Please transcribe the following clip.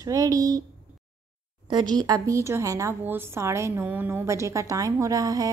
Ready. तो जी अभी जो है ना वो 9:30 9 बजे का टाइम हो रहा है।